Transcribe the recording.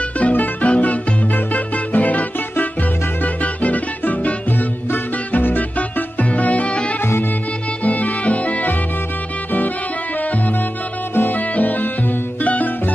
(no speech)